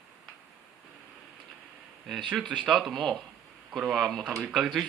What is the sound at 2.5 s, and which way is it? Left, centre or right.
Speech, centre.